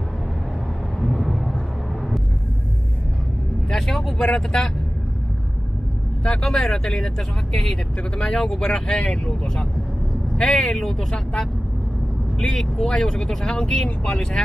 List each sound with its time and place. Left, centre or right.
1.0 s vehicle: centre
3.7 s speech: centre
6.2 s speech: centre
8.2 s speech: centre
10.3 s speech: centre